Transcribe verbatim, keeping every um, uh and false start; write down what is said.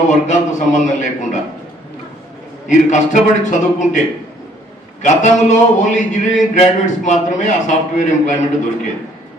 వర్గాలతో సంబంధం లేకుండా మీరు కష్టపడి చదువుకుంటే, గతంలో only engineering graduates మాత్రమే ఆ సాఫ్ట్వేర్ ఎంప్లాయ్మెంట్ దొరికేది.